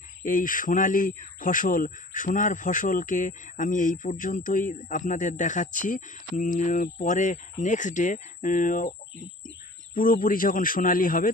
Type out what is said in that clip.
এই সোনালি ফসল, সোনার ফসলকে আমি এই পর্যন্তই আপনাদের দেখাচ্ছি। পরে নেক্সট ডে পুরোপুরি যখন সোনালি হবে।